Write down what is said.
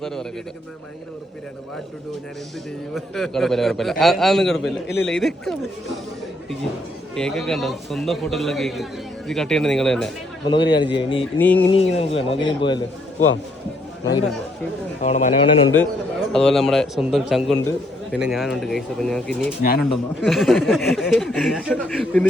ഭയങ്കര ഉറപ്പിലാണ്. What to do, ഞാൻ എന്ത് ചെയ്യും? കുഴപ്പമില്ല, കുഴപ്പമില്ല, അതൊന്നും കുഴപ്പമില്ല. ഇല്ല ഇല്ല, ഇതൊക്കെ കേക്കൊക്കെ ഉണ്ടോ? സ്വന്തം ഫോട്ടോയിലുള്ള കേക്ക്. ഇത് കട്ട് ചെയ്യേണ്ടത് നിങ്ങൾ തന്നെ. അപ്പോൾ നമുക്കൊരു കാര്യം ചെയ്യാം. ഇനി ഇനി ഇനി ഇങ്ങനെ നമുക്ക് വേണം. നമുക്കിനി പോയല്ലേ, പോവാം, നമുക്കിനി പോവാം. അവിടെ മനവണ്ണനുണ്ട്, അതുപോലെ നമ്മുടെ സ്വന്തം ചങ്കുണ്ട്, പിന്നെ ഞാനുണ്ട് ഗൈസ്. അപ്പം ഞങ്ങൾക്ക് ഇനി ഞാനുണ്ടെന്നോ? പിന്നെ.